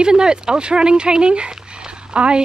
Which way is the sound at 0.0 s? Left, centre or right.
Right.